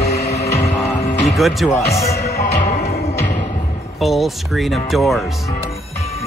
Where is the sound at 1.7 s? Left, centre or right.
Centre.